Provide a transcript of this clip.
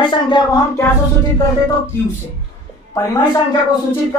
संख्या को हम क्या से सूचित करते हैं? तो Q से। परिमेय संख्या को सूचित।